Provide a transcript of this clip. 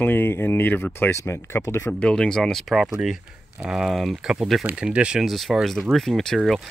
In need of replacement. A couple different buildings on this property, a couple different conditions as far as the roofing material.